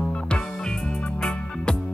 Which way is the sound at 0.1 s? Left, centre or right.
Left.